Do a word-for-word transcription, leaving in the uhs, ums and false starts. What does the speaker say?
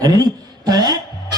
अरे तळ्यात.